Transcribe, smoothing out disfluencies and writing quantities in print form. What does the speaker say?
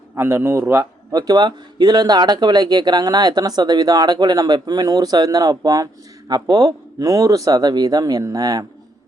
அந்த 100 ரூபா. ஓகேவா? இதில் வந்து அடக்க விலை கேட்குறாங்கன்னா எத்தனை சதவீதம்? அடக்க விலை நம்ம எப்பவுமே 100% தானே வைப்போம். அப்போது 100% என்ன?